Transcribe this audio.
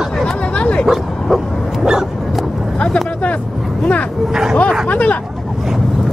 Dale, dale. Salta para atrás. Una, dos, mándala.